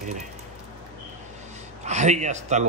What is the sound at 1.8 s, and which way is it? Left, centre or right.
Speech, centre.